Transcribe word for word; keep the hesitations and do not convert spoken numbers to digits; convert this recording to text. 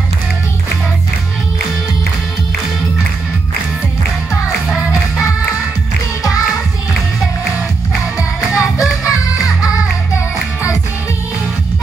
熱い日差しに背中押された気がして離れなくなって走り。